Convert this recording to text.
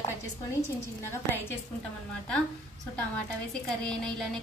Cut చేసుకొని చిన్న చిన్నగా ఫ్రై చేసుకుంటాం అనమాట. సో టమాటా వేసి కర్రీ అయినా ఇలానే.